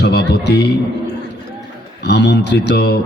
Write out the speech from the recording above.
সভাপতি, আমন্ত্রিত।